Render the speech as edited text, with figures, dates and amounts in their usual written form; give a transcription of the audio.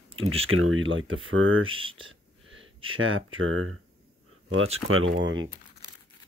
I'm just going to read like the first chapter. Well, that's quite a long